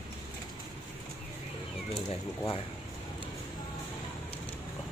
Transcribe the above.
Như ngày hôm qua.